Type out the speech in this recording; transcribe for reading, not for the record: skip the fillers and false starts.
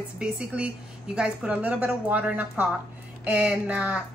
It's basically, you guys put a little bit of water in a pot and